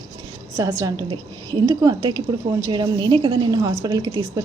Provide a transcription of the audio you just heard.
సహస్ర అంటుంది, ఎందుకు అత్తయ్యకి ఇప్పుడు ఫోన్ చేయడం, నేనే కదా నిన్ను హాస్పిటల్కి తీసుకొచ్చాను.